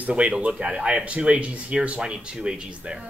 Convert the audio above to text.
The way to look at it. I have two AGs here, so I need two AGs there.